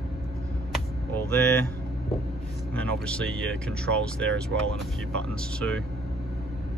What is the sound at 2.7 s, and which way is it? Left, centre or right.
Speech, centre.